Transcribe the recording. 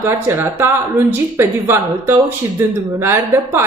Întoarcerea ta, lungit pe divanul tău și dându-mi un aer de pace.